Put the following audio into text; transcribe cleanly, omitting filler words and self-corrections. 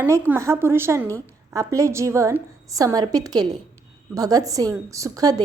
अनेक महापुरुषांनी आपले जीवन समर्पित केले. भगतसिंग, सुखदेव.